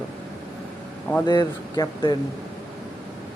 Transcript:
আমাদের ক্যাপ্টেন।